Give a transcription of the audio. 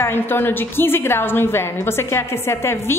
Em torno de 15 graus no inverno e você quer aquecer até